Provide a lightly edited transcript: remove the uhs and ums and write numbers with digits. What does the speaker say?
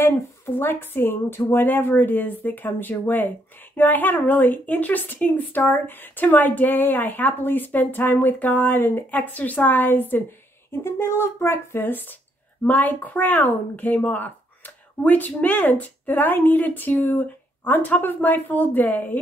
And flexing to whatever it is that comes your way. You know, I had a really interesting start to my day. I happily spent time with God and exercised, and in the middle of breakfast, my crown came off, which meant that I needed to, on top of my full day,